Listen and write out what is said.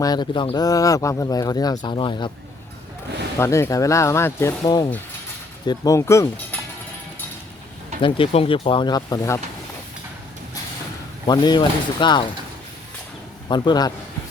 ไม่เลยพี่น้องเด้อความเคลื่อนไหวของที่งานสาวน้อยครับ ตอนนี้กับเวลาประมาณ7 โมง 7 โมงครึ่ง ยังเก็บของอยู่ครับตอนนี้ครับ วันนี้วันที่19วันพฤหัส